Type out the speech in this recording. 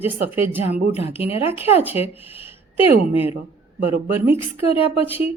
જે સફેદ જાંબુ ઢાંકીને રાખ્યા છે તે ઉમેરો. બરોબર મિક્સ કર્યા પછી.